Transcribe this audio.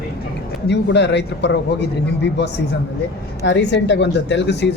ನೀವು ಕೂಡ ರೈತರ ಪರವಾಗಿ ಹೋಗಿದ್ರಿ ನಿಮ್ಮ ಬಿಗ್ ಬಾಸ್ ಸೀಸನ್ನಲ್ಲಿ. ರೀಸೆಂಟಾಗಿ ಒಂದು ತೆಲುಗು ಸೀಸನ್.